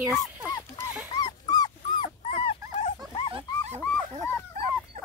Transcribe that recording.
Here.